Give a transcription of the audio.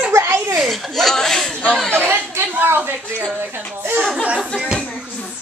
Writer. Oh my god. Good moral victory over there, Kendall.